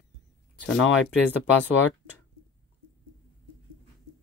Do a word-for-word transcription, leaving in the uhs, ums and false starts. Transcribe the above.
So now I press the password.